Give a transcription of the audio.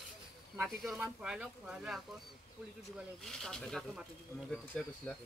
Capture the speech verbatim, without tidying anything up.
মাটিটো অলপমান ভৰাই লওক, ভৰাই লৈ আকৌ পুলিটো দিব লাগিব, তাৰপিছত আকৌ মাটি দিব লাগিব। তেতিয়া কৈছিলা।